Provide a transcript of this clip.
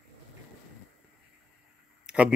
Одна.